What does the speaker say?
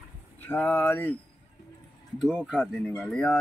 खाली धोखा देने वाले।